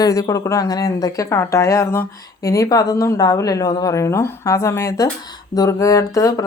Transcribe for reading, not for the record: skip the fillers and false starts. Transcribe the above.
എഴുതി കൊടുക്കണം. അങ്ങനെ എന്തൊക്കെ കാട്ടായായിരുന്നു, ഇനിയിപ്പോൾ അതൊന്നും ഉണ്ടാവില്ലല്ലോ എന്ന് പറയണു. ആ സമയത്ത് ദുർഗയടുത്ത്.